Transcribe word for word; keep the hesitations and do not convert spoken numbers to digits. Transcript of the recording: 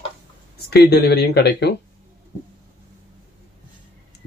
Speed டெலிவரியும் கிடைக்கும்.